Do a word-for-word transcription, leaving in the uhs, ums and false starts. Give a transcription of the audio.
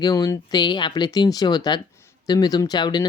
घेऊन ते आपले तीनशे होतात. तुम्ही तुमच्या आवडीनं.